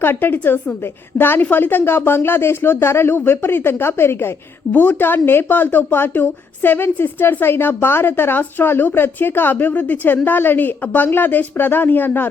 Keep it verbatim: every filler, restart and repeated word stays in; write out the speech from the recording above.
కట్టడి చేసింది. దాని ఫలితంగా బంగ్లాదేశ్లో ధరలు విపరీతంగా పెరిగాయి. భూటాన్, నేపాల్తో పాటు సెవెన్ సిస్టర్స్ అయిన భారత రాష్ట్రాలు ప్రత్యేక అభివృద్ధి చెందాలని బంగ్లాదేశ్ ప్రధాని అన్నారు.